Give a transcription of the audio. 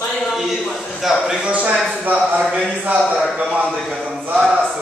И, да, приглашаем сюда организатора команды Катанзара.